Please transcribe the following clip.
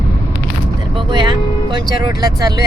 तर बघूया कोणत्या रोडला चाललोय.